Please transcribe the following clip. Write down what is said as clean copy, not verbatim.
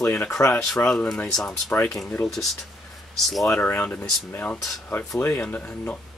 In a crash, rather than these arms breaking, it'll just slide around in this mount, hopefully, and not